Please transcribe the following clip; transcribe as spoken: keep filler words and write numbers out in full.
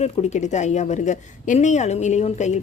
குடிக்கெடுத்த ஐயா வருக. என்னையாளும் இளையோன் கையில்.